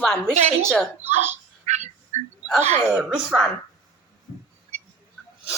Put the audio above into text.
One? Which picture? Okay, which one?